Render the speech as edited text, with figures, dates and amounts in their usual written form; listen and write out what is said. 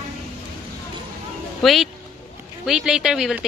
Wait. Wait, later we will take.